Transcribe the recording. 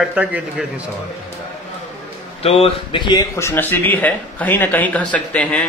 तक इर्द गिर्द ही सवाल। तो देखिए, खुशनसीबी है, कहीं ना कहीं कह सकते हैं।